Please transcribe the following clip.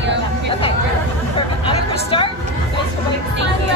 Okay, perfect. I'm gonna push start. Thanks for playing. Thank you.